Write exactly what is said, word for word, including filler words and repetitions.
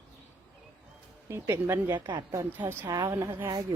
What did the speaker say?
นี่เป็นบรรยากาศตอนเช้าๆนะคะอยู่